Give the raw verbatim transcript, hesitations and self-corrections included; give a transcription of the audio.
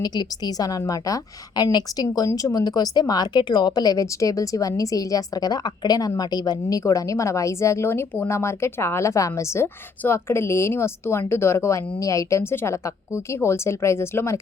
Clips తీసాను అనమాట. And next ఇంకొంచెం ముందుకు వస్తే మార్కెట్ లోపలే వెజిటేబుల్స్ ఇవన్నీ సేల్ చేస్తారు కదా, అక్కడేనమాట ఇవన్నీ కూడా. మన వైజాగ్లోని పూనా మార్కెట్ చాలా ఫేమస్. సో అక్కడ లేని వస్తువు అంటూ దొరకవు. అన్ని ఐటమ్స్ చాలా తక్కువకి హోల్సేల్ ప్రైజెస్లో మనకి.